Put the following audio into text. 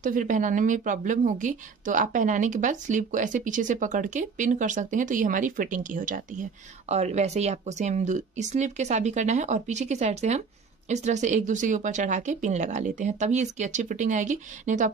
तो फिर पहनाने में प्रॉब्लम होगी। तो आप पहनाने के बाद स्लीव को ऐसे पीछे से पकड़ के पिन कर सकते हैं, तो ये हमारी फिटिंग की हो जाती है। और वैसे ही आपको सेम इस स्लीव के साथ भी करना है और पीछे की साइड से हम इस तरह से एक दूसरे के ऊपर चढ़ा के पिन लगा लेते हैं, तभी इसकी अच्छी फिटिंग आएगी, नहीं तो आप।